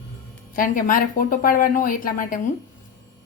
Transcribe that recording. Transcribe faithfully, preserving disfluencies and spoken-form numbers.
કારણ કે મારે ફોટો પાડવાનો હોય એટલા માટે હું.